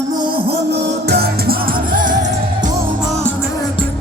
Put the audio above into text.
হলো দেখা রে তোমারে।